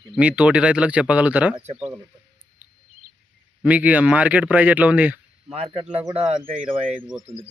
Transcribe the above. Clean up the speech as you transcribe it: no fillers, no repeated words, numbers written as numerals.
మీ తోటి రైతులకు చెప్పగలుగుతారా? చెప్పగలుగుతాం. మీకు మార్కెట్ ప్రైస్ ఎట్లా ఉంది? మార్కెట్లో కూడా అంతే 25 పోతుంది.